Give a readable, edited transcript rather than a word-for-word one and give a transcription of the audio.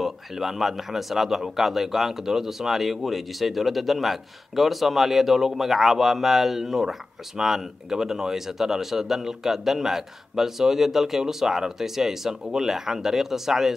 Xildhibaan Mahad Maxamed Salaad wax uu ka hadlay go-aanka dowladda Soomaaliya ugu wareejisay dowladda Denmark gabadh Soomaaliyeed oo lagu magacaabo Amaal Nuur Cusmaan. Gabadhan oo haysata dhalashada dalka Denmark, balse hooyadii dalkay ula soo carartay si aysan ugu leexan dariiqda saxda.